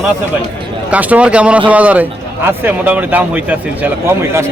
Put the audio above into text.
আছে ভাই। কাস্টমার কেমন আছে বাজারে? আছে মোটামুটি, দাম হইতাছে ইনশাআল্লাহ, কম।